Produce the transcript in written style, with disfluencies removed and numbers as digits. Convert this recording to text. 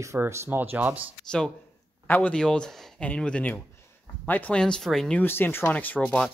For small jobs. So out with the old and in with the new. My plans for a new Santronics robot.